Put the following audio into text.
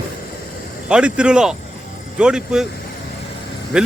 ஆடி திருவிழா ஜோடிப்பு.